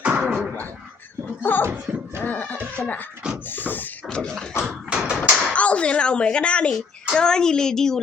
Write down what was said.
ဟုတ်ပါဟုတ်ခဏအောက်စင်လောက်မယ်ခဏနေကျွန်တော်ညီလေးဒီကို။